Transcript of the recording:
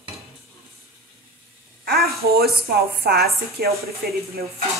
Arroz com alface, que é o preferido do meu filho.